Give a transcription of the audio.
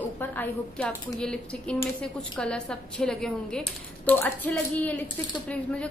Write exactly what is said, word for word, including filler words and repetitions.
ऊपर। I hope कि आपको ये लिपस्टिक इनमें से कुछ कलर्स अच्छे लगे होंगे। तो अच्छे लगी ये लिपस्टिक तो प्लीज मुझे।